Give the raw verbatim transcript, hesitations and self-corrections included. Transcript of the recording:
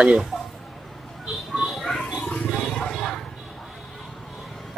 Nhiêu?